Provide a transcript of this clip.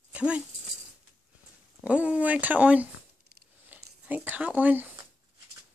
Come on. Oh, I caught one. I caught one.